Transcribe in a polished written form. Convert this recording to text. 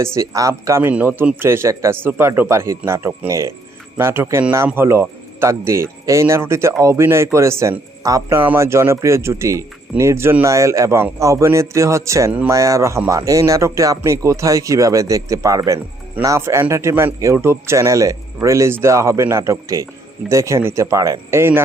Upcoming নতুন fresh একটা super duper hit নাটক নিয়ে। নাটকের নাম হলো তাকদির। এই নাটকটিতে অভিনয় করেছেন আপনার আমার জনপ্রিয় জুটি নির্জন নায়েল এবং অভিনেত্রী হচ্ছেন মায়া রহমান। এই নাটকটি আপনি কোথায় কিভাবে দেখতে পারবেন? নাফ এন্টারটেনমেন্ট ইউটিউব চ্যানেলে রিলিজ দেওয়া হবে নাটকটি, দেখে নিতে পারেন। এই।